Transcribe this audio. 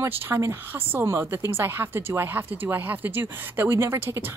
much time in hustle mode, the things I have to do, I have to do, I have to do, that we never take a